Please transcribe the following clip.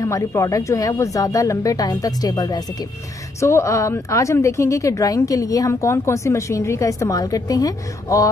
हमारी प्रोडक्ट जो है वो ज़्यादा लंबे टाइम तक स्टेबल रह सके। आज हम देखेंगे कि ड्राइंग के लिए हम कौन कौन सी मशीनरी का इस्तेमाल करते हैं। और।